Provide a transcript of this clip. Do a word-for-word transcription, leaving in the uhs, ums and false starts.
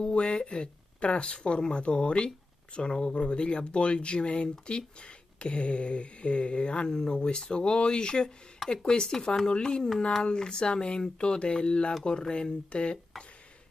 Due eh, trasformatori, sono proprio degli avvolgimenti che eh, hanno questo codice e questi fanno l'innalzamento della corrente.